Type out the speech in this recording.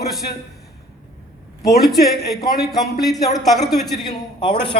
കോൺഗ്രസ് പൊളിച്ച് economy completely അവിടെ തകർത്ത് വെച്ചിരിക്കുന്നു. അവിടെ.